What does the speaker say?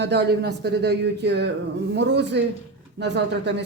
Далі в нас передають морози. На завтра там.